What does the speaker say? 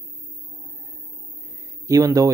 Even though